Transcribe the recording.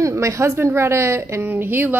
My husband read it and he loved